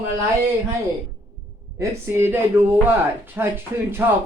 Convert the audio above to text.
มาไลฟ์ให้ FC ได้ดูว่าถ้าชื่นชอบ